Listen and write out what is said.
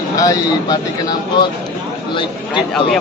भाई पार्टी के नाम पर। लाइक। अभी।